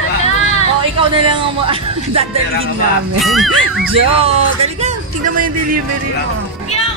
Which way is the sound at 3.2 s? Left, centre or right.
Centre.